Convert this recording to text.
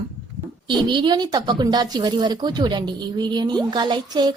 ఈ వీడియోని తప్పకుండా చివరి వరకు చూడండి. ఈ వీడియోని ఇంకా లైక్.